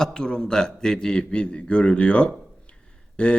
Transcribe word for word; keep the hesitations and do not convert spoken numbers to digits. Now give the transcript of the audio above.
Durumda dediği bir görülüyor.